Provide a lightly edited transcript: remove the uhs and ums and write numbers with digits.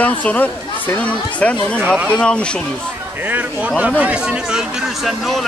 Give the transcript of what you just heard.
Sonra sen onun hakkını almış oluyorsun. Eğer orada birisini öldürürsen ne olacak?